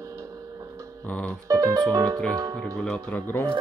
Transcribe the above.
В потенциометре регулятора Гром.